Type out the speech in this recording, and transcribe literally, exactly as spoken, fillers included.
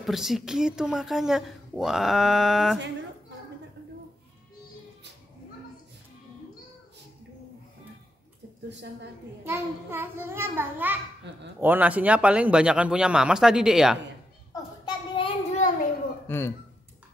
Bersih gitu makanya. Wah. Dan nasinya banyak. Oh, nasinya paling banyakan punya Mamas tadi, Dek ya? Oh, tak bilangin dulu sama Ibu. Hmm.